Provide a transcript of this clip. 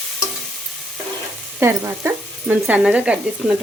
తర్వాత మనం సన్నగా కట్ చేసుకున్న.